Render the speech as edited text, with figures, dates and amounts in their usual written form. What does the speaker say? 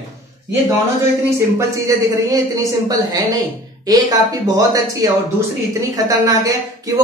ये दोनों जो इतनी सिंपल चीजें दिख रही हैं, इतनी सिंपल है नहीं। एक आपकी बहुत अच्छी है और दूसरी इतनी खतरनाक है कि वो।